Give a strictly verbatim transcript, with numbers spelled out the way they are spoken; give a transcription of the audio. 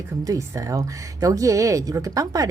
금도 있어요. 여기에 이렇게 빵빠레.